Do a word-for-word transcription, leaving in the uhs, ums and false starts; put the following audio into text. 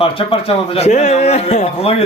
Parça parça anlatacak. Şey. Aklıma.